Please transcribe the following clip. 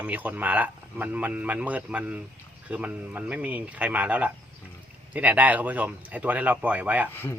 มีคนมาละมันมืดมันคือมันไม่มีใครมาแล้วล่ะ ที่ไหนได้ครับผู้ชมไอตัวที่เราปล่อยไว้อะ